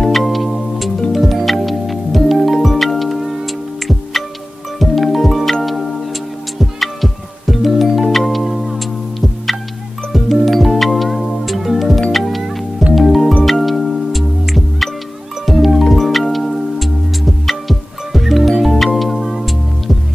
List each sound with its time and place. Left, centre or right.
0.1 s music: centre
10.1 s music: centre